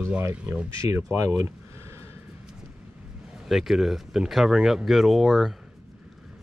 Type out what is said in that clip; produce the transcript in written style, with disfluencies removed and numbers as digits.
Like, you know, sheet of plywood. They could have been covering up good ore.